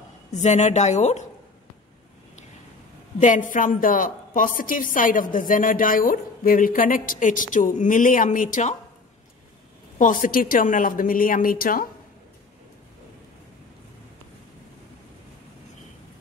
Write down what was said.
Zener diode. Then from the positive side of the Zener diode, we will connect it to milliammeter, positive terminal of the milliammeter.